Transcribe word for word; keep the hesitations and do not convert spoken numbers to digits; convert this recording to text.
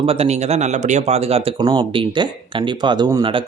குடும்பத்தை நீங்கள் தான் நல்லபடியாக பாதுகாத்துக்கணும் அப்படின்ட்டு. கண்டிப்பாக அதுவும் நடக்கும்.